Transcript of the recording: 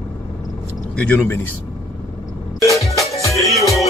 Que Dieu nous bénisse.